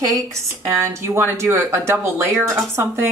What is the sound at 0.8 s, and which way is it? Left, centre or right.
Speech, right.